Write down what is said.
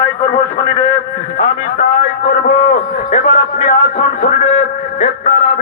তাই করবো শনিদেব, আমি তাই করব। এবার আপনি আসুন শনিদেব, আপনার।